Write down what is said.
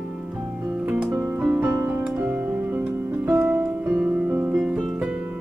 (no speech)